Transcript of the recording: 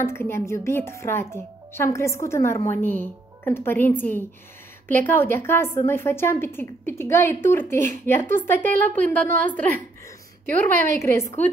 Când ne-am iubit, frate, și am crescut în armonie. Când părinții plecau de acasă, noi făceam pitigaie turte, iar tu stăteai la pânda noastră. Pe urmă ai mai crescut.